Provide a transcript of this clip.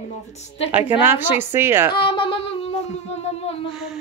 It's sticking I can actually see it.